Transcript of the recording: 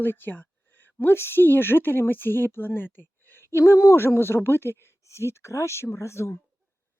Лиття. Ми всі є жителями цієї планети, і ми можемо зробити світ кращим разом.